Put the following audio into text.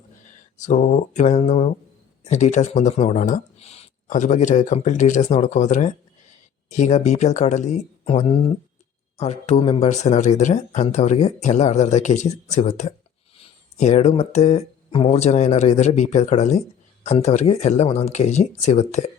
So ಇವನ್ನು details ಮುಂದಕ್ಕೆ ನೋಡೋಣ. ಅದ್ರ ಬಗ್ಗೆ ಕಂಪ್ಲೀಟ್ ಡೀಟೇಲ್ಸ್ ನೋಡೋಕೆ ಹೋದರೆ, ಈಗ BPL ಕಾರ್ಡಲ್ಲಿ 1 R 2 members ಏನಾದ್ರು ಇದ್ದರೆ ಅಂಥವ್ರಿಗೆ ಎಲ್ಲ ಅರ್ಧ ಅರ್ಧ ಕೆಜಿ ಸಿಗುತ್ತೆ. ಎರಡು ಮತ್ತು ಮೂರು ಜನ ಏನಾದ್ರು ಇದ್ದರೆ BPL ಕಾರ್ಡಲ್ಲಿ, ಅಂಥವ್ರಿಗೆ ಎಲ್ಲ ಒಂದೊಂದು ಕೆಜಿ ಸಿಗುತ್ತೆ.